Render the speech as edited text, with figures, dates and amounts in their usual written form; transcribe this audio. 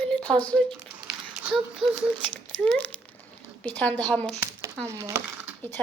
Puzzle. Puzzle çıktı. Bir tane de hamur. Hamur. Bir.